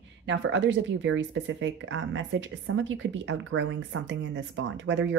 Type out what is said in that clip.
Now, for others of you, very specific message, some of you could be outgrowing something in this bond, whether you're